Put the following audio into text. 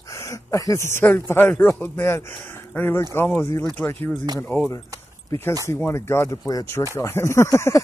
He's a 75-year-old man, and he looked like he was even older because he wanted God to play a trick on him.